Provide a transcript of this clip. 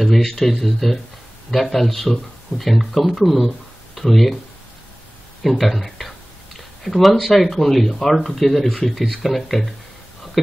The wastage is there, that also we can come to know through a internet. At one site only, all together if it is connected, okay.